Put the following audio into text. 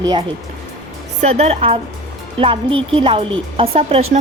आहेत. सदर आग लागली की लावली असा प्रश्न.